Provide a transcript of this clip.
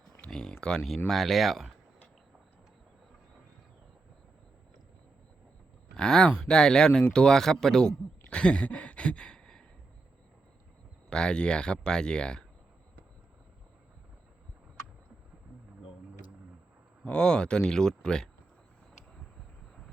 นี่ก้อนหินมาแล้ว อ้าว ได้แล้วหนึ่งตัวครับปลาดุก ปลาเหยื่อครับปลาเหยื่อ โอ้ ตัวนี้หลุดเว้ย